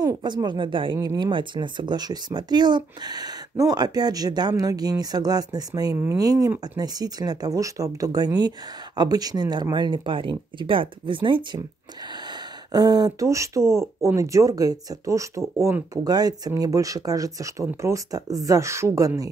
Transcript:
Возможно, да, я невнимательно, соглашусь, смотрела. Но, опять же, да, многие не согласны с моим мнением относительно того, что Абдугани обычный нормальный парень. Ребят, вы знаете, то, что он дергается, то, что он пугается, мне больше кажется, что он просто зашуганный.